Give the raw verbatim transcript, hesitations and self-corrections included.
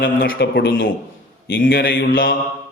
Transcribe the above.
നഷ്ടപ്പെടുന്നു. ഇങ്ങനെയുള്ള.